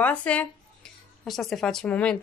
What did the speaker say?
Așa se face în momentul.